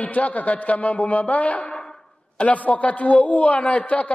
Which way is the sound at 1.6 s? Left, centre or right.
Centre.